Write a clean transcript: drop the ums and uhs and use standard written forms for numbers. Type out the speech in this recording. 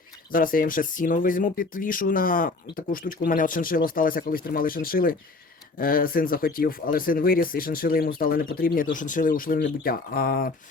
Зараз я їм ще сіно візьму, підвішу на таку штучку. У мене от шиншила сталася, колись тримали шиншили. Син захотів, але син виріс, і шиншили йому стали не потрібні, то шиншили ушли в небуття. А